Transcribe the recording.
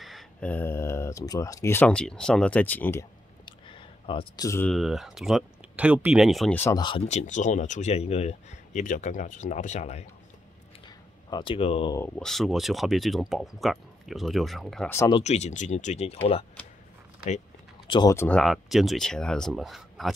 怎么说呢？你上紧，上的再紧一点啊，就是怎么说？它又避免你说你上的很紧之后呢，出现一个也比较尴尬，就是拿不下来。啊，这个我试过，就好比这种保护盖，有时候就是很尴尬，上到最紧、最紧、最紧以后呢，哎，最后只能拿尖嘴钳还是什么拿。